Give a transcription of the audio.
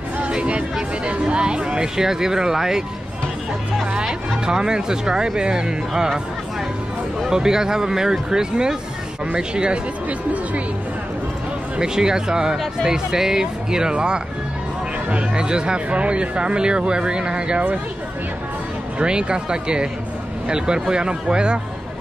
Make sure you guys give it a like. Make sure you guys give it a like. Subscribe. Comment, subscribe, and hope you guys have a Merry Christmas. Make sure you guys this Christmas tree. Make sure you guys stay safe, eat a lot, and just have fun with your family or whoever you're gonna hang out with. Drink hasta que el cuerpo ya no pueda.